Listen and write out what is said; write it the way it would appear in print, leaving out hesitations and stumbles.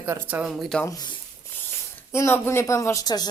Cały mój dom. Nie no, ogólnie powiem wam szczerze,